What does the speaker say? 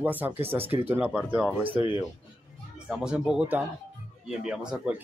WhatsApp que está escrito en la parte de abajo de este video. Estamos en Bogotá y enviamos a cualquier